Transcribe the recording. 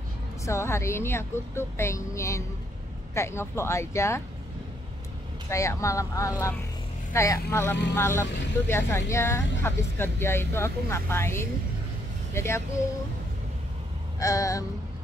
So hari ini aku tuh pengen kayak ngevlog aja, kayak malam-malam itu biasanya habis kerja itu aku ngapain. Jadi aku